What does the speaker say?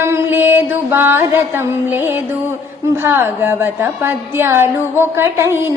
లేదు, భారతం లేదు, భాగవత పద్యాలు ఒకటైన.